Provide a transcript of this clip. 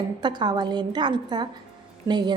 ఎంత కావాలి అంటే అంత నెయ్యి.